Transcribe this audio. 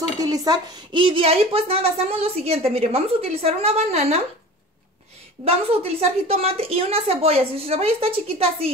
A utilizar y de ahí pues nada, hacemos lo siguiente. Miren, vamos a utilizar una banana, vamos a utilizar jitomate y una cebolla. Si su cebolla está chiquita así.